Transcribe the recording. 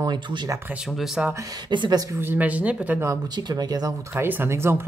Et tout, j'ai la pression de ça. Et c'est parce que vous imaginez, peut-être dans la boutique, le magasin où vous travaillez, c'est un exemple.